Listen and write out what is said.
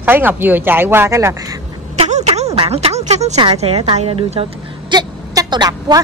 Thấy Ngọc vừa chạy qua cái là cắn cắn bạn, cắn cắn xà xẻ tay ra đưa cho. Chắc tao đập quá.